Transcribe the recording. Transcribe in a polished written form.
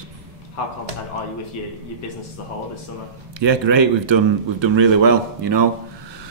How content are you with your business as a whole this summer? Yeah, great. We've done really well, you know.